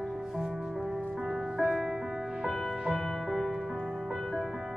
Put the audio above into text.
(no speech)